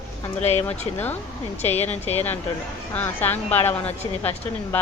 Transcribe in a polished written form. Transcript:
అందులో ఏమొచ్చిందో నేను చెయ్యను చెయ్యను అంటుండు. సాంగ్ పాడమని వచ్చింది ఫస్ట్. నేను.